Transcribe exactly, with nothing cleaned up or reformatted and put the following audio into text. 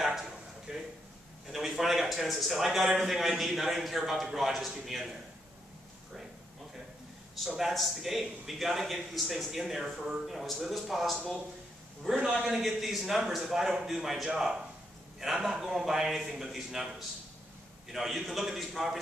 Back to you on that, okay? And then we finally got tenants that said, I got everything I need and I don't even care about the garage, just get me in there. Great, okay. So that's the game. We gotta get these things in there for, you know, as little as possible. We're not gonna get these numbers if I don't do my job. And I'm not going by anything but these numbers. You know, you can look at these properties.